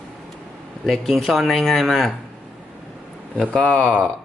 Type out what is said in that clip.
เลกกิ้งซ่อนได้ง่ายมาก แล้วก็